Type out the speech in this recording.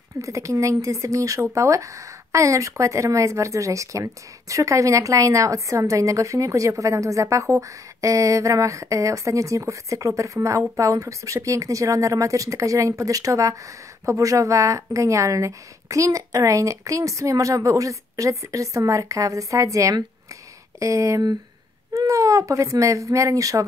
Te takie najintensywniejsze upały, ale na przykład Hermès jest bardzo rześkie. Trzy Calvina Kleina odsyłam do innego filmiku, gdzie opowiadam o tym zapachu w ramach ostatnich odcinków cyklu Perfumy a upał. On po prostu przepiękny, zielony, aromatyczny, taka zieleń podeszczowa, poburzowa, genialny. Clean Rain. Clean w sumie można by użyć, rzec, że jest to marka w zasadzie, no powiedzmy w miarę niszowa.